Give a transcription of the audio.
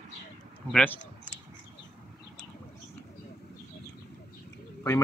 Breast. Pa ima.